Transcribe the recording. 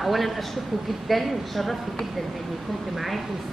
اولا أشكركم جدا وتشرفت جدا باني كنت معاكم.